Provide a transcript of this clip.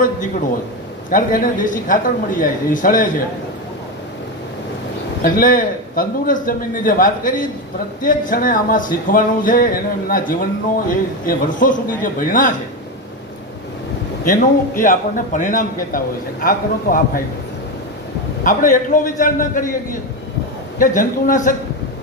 જ નીકળવો છે, કારણ કે એને દેશી ખાતર મળી જાય છે, એ સડે છે. એટલે તંદુરસ્ત જમીનની જે વાત કરી, પ્રત્યેક ક્ષણે આમાં શીખવાનું છે. એને એમના જીવનનો એ વર્ષો સુધી જે ભણ્યા છે એનું એ આપણને પરિણામ કહેતા હોય છે, આ કરો તો આ ફાયદો. આપણે એટલો વિચાર ન કરીએ કે જંતુનાશક.